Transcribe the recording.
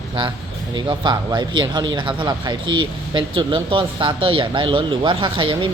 นะอันนี้ก็ฝากไว้เพียงเท่านี้นะครับสำหรับใครที่เป็นจุดเริ่มต้น starter อยากได้รถหรือว่าถ้าใครยังไม่